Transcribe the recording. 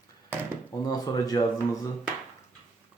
Ondan sonra cihazımızın